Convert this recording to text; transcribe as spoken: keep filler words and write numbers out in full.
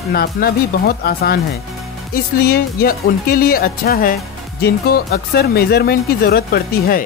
नापना भी बहुत आसान है, इसलिए यह उनके लिए अच्छा है जिनको अक्सर मेजरमेंट की ज़रूरत पड़ती है।